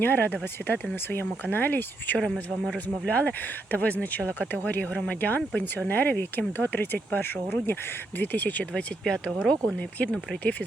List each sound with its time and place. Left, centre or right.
0.0 s speech: left
8.7 s speech: centre